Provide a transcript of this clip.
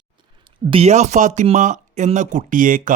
ദിയ ഫാത്തിമ എന്ന കുട്ടിയെ.